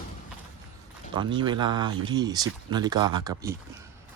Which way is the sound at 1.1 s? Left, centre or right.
Centre.